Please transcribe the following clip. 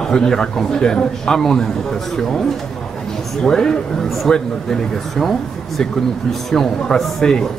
Venir à Compiègne à mon invitation. Mon souhait, le souhait de notre délégation, c'est que nous puissions passer.